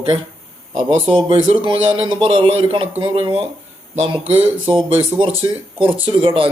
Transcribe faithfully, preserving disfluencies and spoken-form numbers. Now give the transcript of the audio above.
Okay, അപ്പോൾ soap base എടുക്കുമ്പോൾ ഞാൻ എന്ന് പറയാനുള്ള ഒരു കണക്കെന്ന് പറയുമ്പോൾ നമുക്ക് സോപ്പ് ബേസ് കുറച്ച് കുറച്ചെടുക്കാം കേട്ടോ.